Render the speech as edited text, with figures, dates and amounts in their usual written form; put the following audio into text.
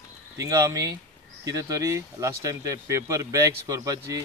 थिंगा आमी कितें तरी लास्ट टायम ते पेपर बॅग्स करपाची.